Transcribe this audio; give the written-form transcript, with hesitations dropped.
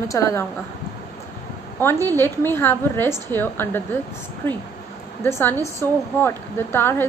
मैं चला जाऊंगा। Only let me have a rest here under the tree. The sun is so hot, the tar.